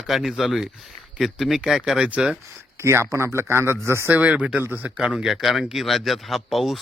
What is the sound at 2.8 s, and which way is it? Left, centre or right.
A man's voice, right.